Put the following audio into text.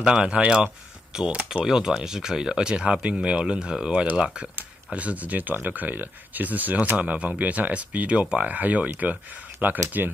当然，它要左右转也是可以的，而且它并没有任何额外的 lock，它就是直接转就可以了。其实使用上还蛮方便，像 SB600还有一个 lock 键。